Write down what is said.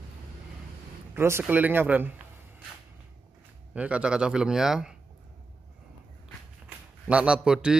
Terus sekelilingnya, friend. Ini kaca-kaca filmnya. Nat-nat body.